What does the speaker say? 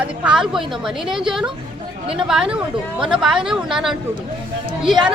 అది పాలు పోయిందమ్మా, నేనేం చేయను, నిన్న బాగానే ఉండు, మొన్న బాగానే ఉన్నాను అంటుండు. ఈ.